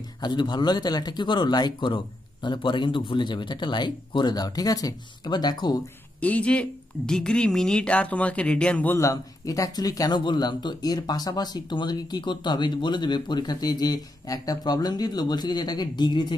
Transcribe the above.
আর যদি ভালো লাগে তাহলে একটা কী করো, লাইক করো, নাহলে পরে কিন্তু ভুলে যাবে, তো একটা লাইক করে দাও, ঠিক আছে? এবার দেখো, এই যে ডিগ্রি, মিনিট আর তোমাকে রেডিয়ান বললাম, এটা অ্যাকচুয়ালি কেন বললাম? তো এর পাশাপাশি তোমাদেরকে কি করতে হবে বলে দেবে পরীক্ষাতে, যে একটা প্রবলেম দিয়ে দিল, বলছে কি যে এটাকে ডিগ্রি থেকে